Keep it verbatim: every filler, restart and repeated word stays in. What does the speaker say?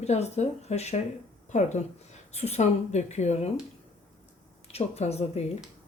Biraz da haşa, pardon, susam döküyorum. Çok fazla değil.